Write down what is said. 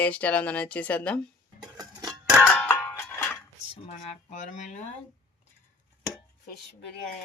Taste ఎలా ఉందనేది చూసేద్దాం. మన కొరమేను ఫిష్ బిర్యానీ.